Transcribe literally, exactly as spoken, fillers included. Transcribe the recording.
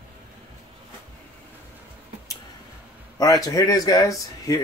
All right, so here it is, guys. Here.